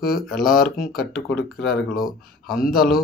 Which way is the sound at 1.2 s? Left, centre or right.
Centre.